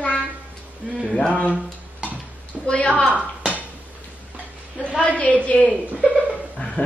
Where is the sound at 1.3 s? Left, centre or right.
Left.